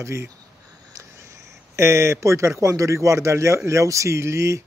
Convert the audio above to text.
E poi per quanto riguarda gli ausili,